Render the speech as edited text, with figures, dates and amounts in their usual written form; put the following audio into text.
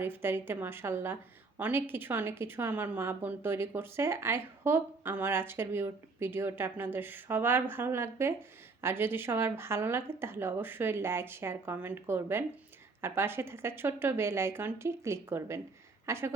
ইফতারিতে মাশাল্লাহ অনেক কিছু অনেক কিছু আমার মা বোন তৈরি করছে। I hope আমার আজকের ভিডিওটা আপনাদের সবার ভালো লাগবে। আর যদি সবার ভালো লাগে তাহলে অবশ্যই like, share, comment করবেন আর পাশে থাকা ছোট্ট বেল আইকনটি ক্লিক করবেন। আশা।